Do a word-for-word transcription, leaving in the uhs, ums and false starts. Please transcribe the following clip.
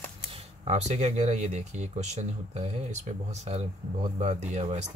आपसे क्या कह रहा है, ये देखिए, ये क्वेश्चन होता है, इसमें बहुत सारे बहुत बार दिया हुआ है। इस।